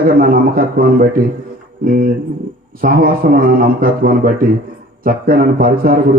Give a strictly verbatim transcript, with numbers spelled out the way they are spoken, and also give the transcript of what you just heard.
దగ్గర నా నమ్మకత్వాన్ని బట్టి, ఉమ్, సహవాసంలో నా నమ్మకత్వాన్ని బట్టి చక్కగా నన్ను పరిచారకుడు.